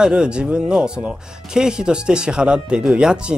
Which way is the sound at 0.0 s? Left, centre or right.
Right.